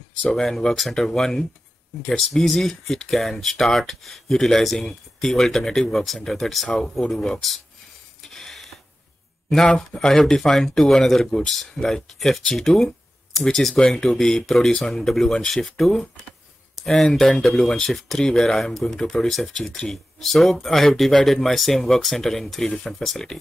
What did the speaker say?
So when work center 1 gets busy, it can start utilizing the alternative work center. That's how Odoo works. Now I have defined two another goods like FG2, which is going to be produced on W1 shift 2, and then W1 shift 3, where I am going to produce FG3. So I have divided my same work center in three different facilities.